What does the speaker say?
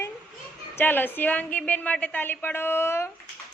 ચાલો, શિવાંગીબેન માટે તાલી પાડો.